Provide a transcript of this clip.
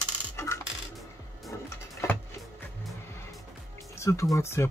I sytuacja.